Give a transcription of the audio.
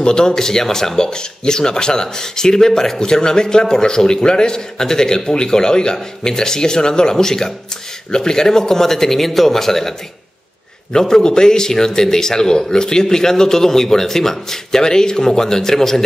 Botón que se llama Soundbox y es una pasada. Sirve para escuchar una mezcla por los auriculares antes de que el público la oiga, mientras sigue sonando la música. Lo explicaremos con más detenimiento más adelante. No os preocupéis si no entendéis algo, lo estoy explicando todo muy por encima. Ya veréis como cuando entremos en